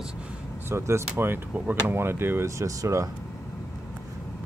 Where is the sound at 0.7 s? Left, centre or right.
Right.